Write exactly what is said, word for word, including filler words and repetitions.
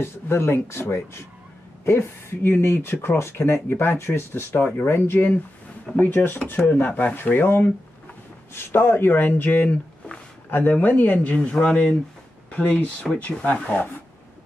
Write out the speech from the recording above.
The link switch. If you need to cross connect your batteries to start your engine, we just turn that battery on, start your engine, and then when the engine's running, please switch it back off.